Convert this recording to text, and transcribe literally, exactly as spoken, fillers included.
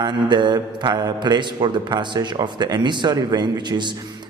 And the place for the passage of the emissary vein, which is